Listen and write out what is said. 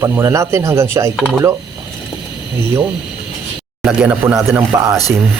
Pan muna natin hanggang siya ay kumulo. Ayun. Lagyan na po natin ng paasim.